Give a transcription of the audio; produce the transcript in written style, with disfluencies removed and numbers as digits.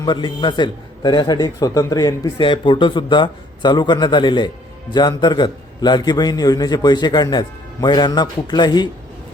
number link नसेल तर यासाठी एक स्वतंत्र NPCI पोर्टलसुद्धा चालू करण्यात आलेले आहे, ज्या अंतर्गत लाडकी बहीण योजनेचे पैसे काढण्यास महिलांना कुठलाही